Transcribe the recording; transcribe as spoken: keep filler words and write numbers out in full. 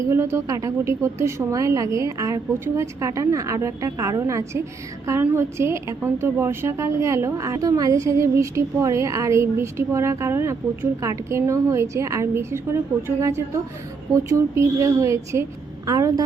এগুলো তো কাটাকুটি করতে সময় লাগে। আর কচু গাছ কাটা না আরও একটা কারণ আছে, কারণ হচ্ছে এখন তো বর্ষাকাল গেল, আর তো মাঝে সাঝে বৃষ্টি পড়ে, আর এই বৃষ্টি পড়ার কারণে প্রচুর কাঠকেনো হয়েছে। আর বিশেষ করে কচু গাছে তো প্রচুর পিঁপড়ে হয়েছে। আরও।